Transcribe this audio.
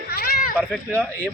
పర్ఫెక్ట్గా ఏ.